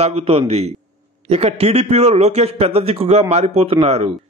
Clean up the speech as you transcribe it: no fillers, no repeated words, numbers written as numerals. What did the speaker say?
సాగుతోంది. ఇక టీడీపీలో లోకేష్ పెద్ద దిక్కుగా మారిపోతున్నారు.